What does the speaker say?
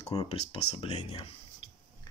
Такое приспособление.